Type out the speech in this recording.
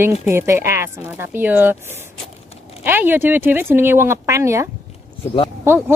BTS, tapi yo dhewe-dhewe jenenge wong ngepen ya. Sebelah. Hold.